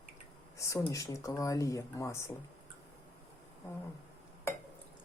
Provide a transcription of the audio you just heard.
Соняшникова олія, масло.